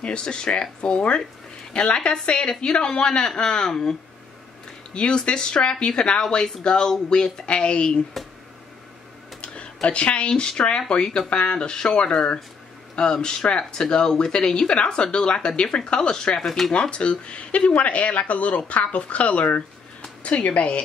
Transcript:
Here's the strap for it. And like I said, if you don't want to use this strap, you can always go with a chain strap, or you can find a shorter strap to go with it. And you can also do like a different color strap if you want to, if you want to add like a little pop of color to your bag.